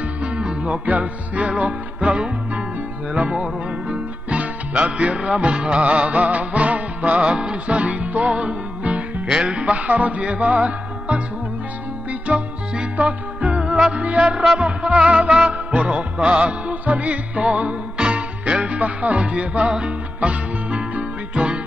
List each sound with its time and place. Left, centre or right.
0.2 s music: right
0.8 s music: right
3.2 s music: right
5.9 s music: right
7.2 s music: right
7.7 s music: right
9.3 s music: right
9.7 s music: right
14.2 s music: right
14.6 s music: right
17.9 s music: right